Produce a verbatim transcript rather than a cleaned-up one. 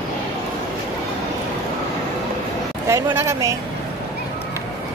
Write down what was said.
Kain muna kami.